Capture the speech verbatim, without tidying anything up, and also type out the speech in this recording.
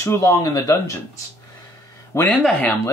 Too long in the dungeons. When in the hamlet,